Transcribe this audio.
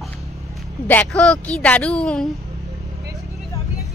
দেখো কি দারুণ।